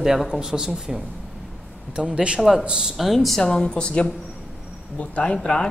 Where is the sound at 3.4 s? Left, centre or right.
Centre.